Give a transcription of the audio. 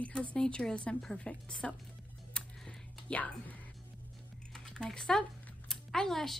Because nature isn't perfect, so yeah. Next up, eyelashes.